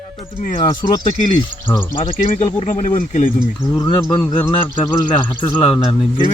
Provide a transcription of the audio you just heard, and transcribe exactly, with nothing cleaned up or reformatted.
आता तुम्ही अं, सुरुवात तर केली, हो. मग आता केमिकल पूर्णपणे बंद केलंय तुम्ही? पूर्ण बंद करणार, डबल हातच लावणार नाही.